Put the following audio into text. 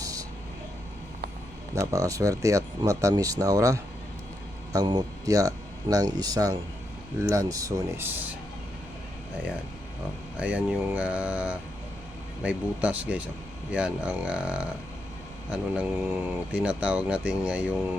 Napakaswerte at matamis na aura ang mutya ng isang lansones. Ayan. Oh, ayan yung may butas, guys. Oh. Yan ang ano ng tinatawag natin ngayong.